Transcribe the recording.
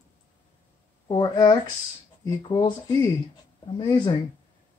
Or x equals e. Amazing.